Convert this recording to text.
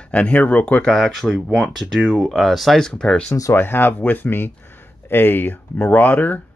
And here real quick, I actually want to do a size comparison. So I have with me a Marauder.